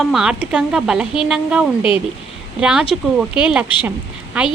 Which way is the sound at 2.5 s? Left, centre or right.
Centre.